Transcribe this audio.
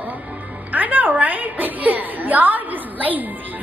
I know, right? Yeah. You all just lazy.